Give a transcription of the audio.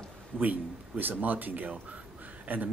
wing with a martingale, and the